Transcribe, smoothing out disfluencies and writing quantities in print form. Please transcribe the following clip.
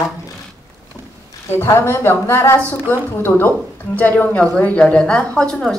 네, 다음은 명나라 수군 부도독 등자룡 역을 열연한 허준호.